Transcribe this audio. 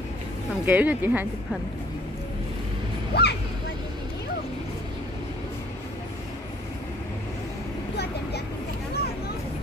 Làm kiểu cho chị hai chụp hình.